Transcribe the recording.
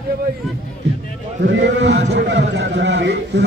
छोटा बच्चा।